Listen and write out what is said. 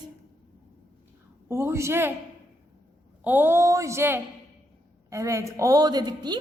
Oje. Oje. Evet, O dedik değil.